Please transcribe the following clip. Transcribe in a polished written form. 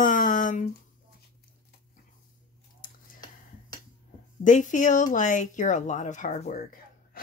They feel like you're a lot of hard work.